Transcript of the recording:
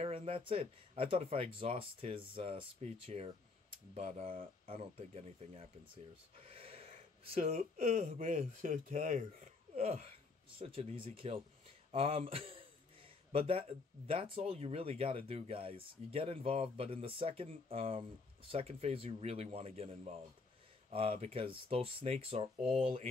And that's it. I thought if I exhaust his speech here, but I don't think anything happens here. So, oh man, I'm so tired. Oh, such an easy kill. But that's all you really got to do, guys. You get involved, but in the second phase, you really want to get involved because those snakes are all